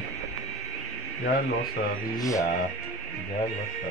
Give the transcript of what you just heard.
Ya lo sabía. Ya lo sabía.